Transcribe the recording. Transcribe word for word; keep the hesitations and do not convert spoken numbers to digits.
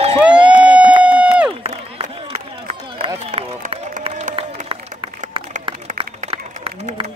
That's cool.